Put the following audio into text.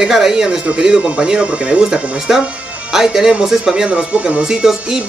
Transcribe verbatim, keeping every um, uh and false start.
Dejar ahí a nuestro querido compañero porque me gusta cómo está. Ahí tenemos spameando los Pokémoncitos y